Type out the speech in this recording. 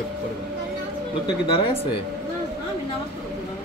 লোকটা কি দাঁড়ায় আছে? আমি নামাজ পড়বো।